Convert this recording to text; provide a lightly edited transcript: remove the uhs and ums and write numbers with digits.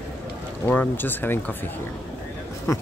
Or I'm just having coffee here.